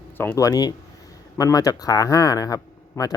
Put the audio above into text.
2 ตัวนี้ มันมาจากขา 5 นะครับ มาจาก